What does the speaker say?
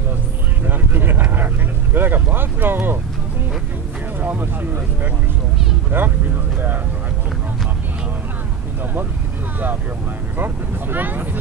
Yeah. You're like a boss now, huh? I'm a senior inspector, so Yeah? Yeah. You know, monkey can do the job, bro. Huh? A monkey.